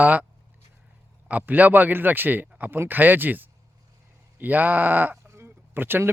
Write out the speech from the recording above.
आपल्या बागेतील द्राक्षे आपण खायचीच या प्रचंड.